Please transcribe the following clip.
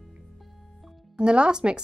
And the last mix